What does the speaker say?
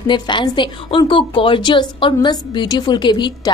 अपने फैंस ने उनको गॉर्जियस और मिस ब्यूटीफुल के भी।